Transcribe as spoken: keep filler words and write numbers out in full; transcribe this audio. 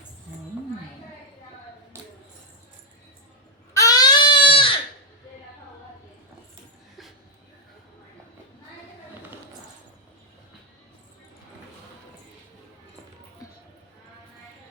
हम्म.